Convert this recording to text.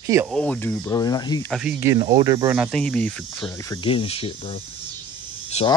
He an old dude, bro. And he getting older, bro. And I think he be forgetting shit, bro. So